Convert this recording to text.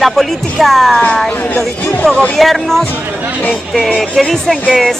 La política y los distintos gobiernos que dicen que